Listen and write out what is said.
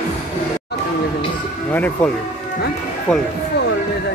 Biasanya. Mana full? Hah? Full. Full biasanya.